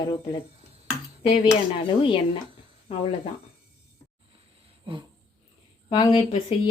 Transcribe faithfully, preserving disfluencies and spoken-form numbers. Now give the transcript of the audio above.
கருவேப்பிலை, தேவையான அளவு எண்ணெய், அவ்வளோதான். வாங்க இப்போ செய்ய.